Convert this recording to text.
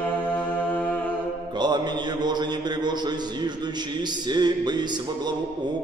Камень, егоже небрегоша зиждущии, сей бысть во главу